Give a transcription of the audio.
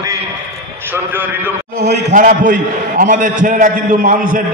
সঞ্জয় হই খারাপ হই, আমাদের ছেলেরা কিন্তু মানুষের।